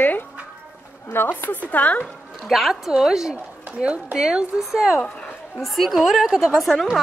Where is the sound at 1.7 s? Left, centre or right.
Left.